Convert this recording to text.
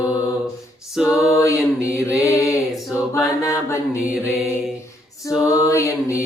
So ಎನ್ನೀರೇ ಸೋಬಾನ ಬನ್ನೀರೇ, so ಎನ್ನಿ.